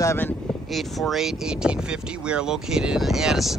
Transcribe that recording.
848-1850. We are located in Addison,